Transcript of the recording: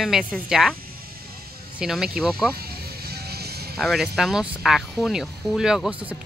Meses ya, si no me equivoco. A ver, estamos a junio, julio, agosto, septiembre.